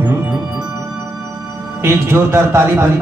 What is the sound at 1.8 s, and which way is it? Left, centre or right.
Speech, right.